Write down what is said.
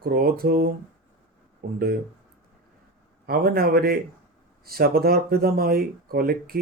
ക്രോധവും ഉണ്ട്. അവൻ അവരെ ശപഥാർപ്പിതമായി കൊലയ്ക്ക്